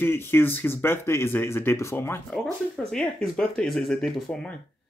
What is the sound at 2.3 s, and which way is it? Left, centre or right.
Speech, centre.